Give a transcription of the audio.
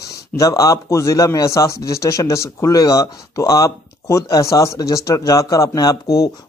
जब आपको ज़िला में एहसास रजिस्ट्रेशन डेस्क खुलेगा तो आप खुद एहसास रजिस्टर जाकर अपने आप को।